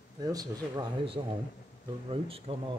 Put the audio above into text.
This is a rhizome. The roots come off.